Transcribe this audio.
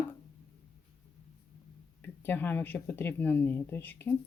Підтягаємо, якщо потрібно, ниточки.